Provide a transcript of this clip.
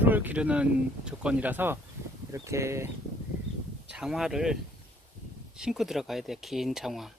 풀을 기르는 조건이라서 이렇게 장화를 신고 들어가야 돼요. 긴 장화.